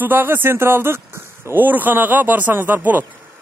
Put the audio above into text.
Судагы централдык ооруканага барсаңыздар болот.